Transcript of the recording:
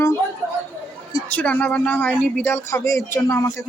কিচ্ছু রান্না বান্না হয়নি, বিড়াল খাবে, এর জন্য আমাকে।